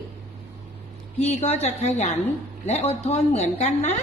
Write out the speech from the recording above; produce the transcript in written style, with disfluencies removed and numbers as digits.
พี่ก็จะขยันและอดทนเหมือนกันนะ